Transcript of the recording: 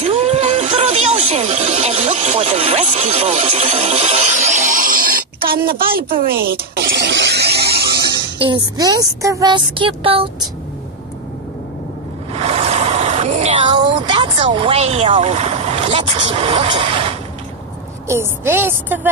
Zoom through the ocean and look for the rescue boat. Carnival parade. Is this the rescue boat? No, that's a whale. Let's keep looking. Is this the